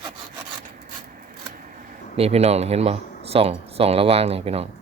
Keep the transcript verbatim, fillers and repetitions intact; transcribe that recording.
นี่พี่น้องเห็นบ่ส่องส่องระหว่างนี่พี่น้อง